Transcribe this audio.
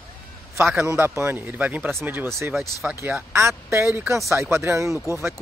Faca não dá pane, ele vai vir pra cima de você e vai te esfaquear até ele cansar. E com a adrenalina no corpo vai